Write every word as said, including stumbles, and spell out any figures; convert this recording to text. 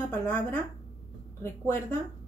Palabra, recuerda.